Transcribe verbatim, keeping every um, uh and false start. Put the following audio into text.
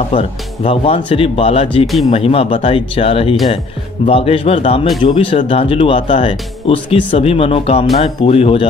पर भगवान श्री बालाजी की महिमा बताई जा रही है। बागेश्वर धाम में जो भी श्रद्धांजलि आता है उसकी सभी मनोकामनाएं पूरी हो जाती।